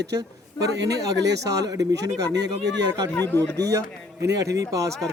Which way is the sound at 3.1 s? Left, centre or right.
Left.